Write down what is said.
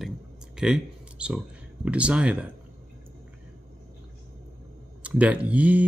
Okay, so we desire that. That ye